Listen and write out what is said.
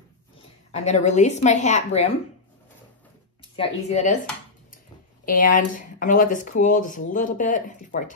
I'm gonna release my hat brim. See how easy that is? And I'm gonna let this cool just a little bit before I